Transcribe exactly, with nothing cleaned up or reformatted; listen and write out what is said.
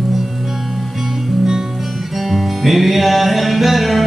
Maybe I am better.